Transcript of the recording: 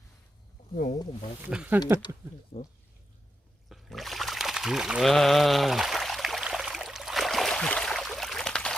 그냥 와.